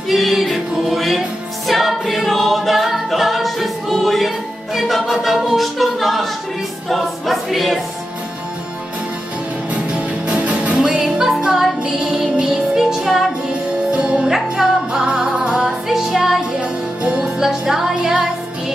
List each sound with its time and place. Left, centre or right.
0.1 s music: centre
1.7 s a capella: centre
6.9 s choir: centre
9.8 s music: centre
13.9 s music: centre
17.0 s music: centre
17.4 s music: centre